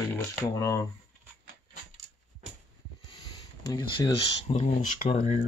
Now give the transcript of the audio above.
You what's going on. You can see this little scar here.